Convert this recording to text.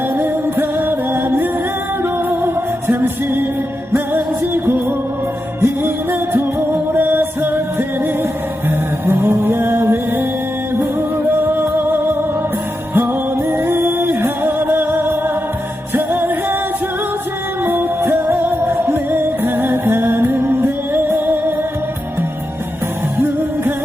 바람으로 잠시 만지고 이내 돌아설 테니 바보야 왜 울어. 어느 하나 잘해주지 못한 내가 가는데 눈.